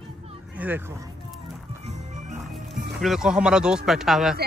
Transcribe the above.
ये देखो, ये देखो हमारा दोस्त बैठा हुआ है।